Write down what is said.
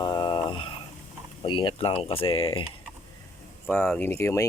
Mag-ingat lang kasi pag hindi kayo